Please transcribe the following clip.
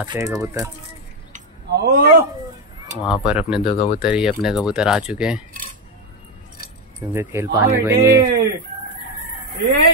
आते हैं कबूतर। वहाँ पर अपने दो कबूतर ही अपने कबूतर आ चुके हैं, क्योंकि खेल पाने कोई नहीं है।